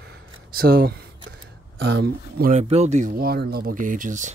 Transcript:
So when I build these water level gauges,